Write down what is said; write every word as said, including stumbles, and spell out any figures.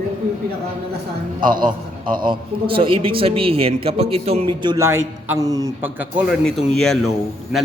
Yan po yung pinaka nalasahan niya. Oo, oo. So ibig sabihin, kapag itong medyo light ang pagka-color nitong yellow na.